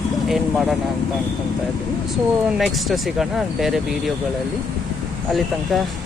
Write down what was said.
End ಮಾಡೋಣ ಅಂತ ಅನ್ಕೊತಾ ಇದ್ದೀನಿ. ಸೊ ನೆಕ್ಸ್ಟ್ ಸಿಗೋಣ ಬೇರೆ ವೀಡಿಯೋಗಳಲ್ಲಿ. ಅಲ್ಲಿ ತನಕ.